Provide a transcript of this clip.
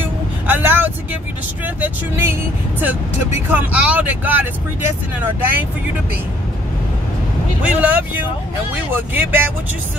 Allow it to give you the strength that you need to become all that God has predestined and ordained for you to be. We love you, and we will get back with you soon.